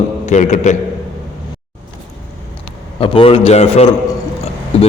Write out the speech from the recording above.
കേൾക്കട്ടെ. അപ്പോൾ ജഅഫർ.